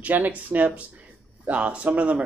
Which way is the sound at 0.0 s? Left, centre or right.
Right.